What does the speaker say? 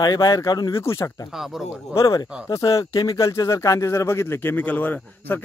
बाहेर काढून विकू शकता. हा, बरोबर. बरोबर आहे. तसं केमिकलचे जर कांदे जर बघितले केमिकलवर सर.